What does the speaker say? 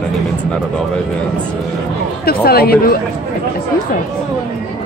Międzynarodowej, więc To wcale nie był epizod.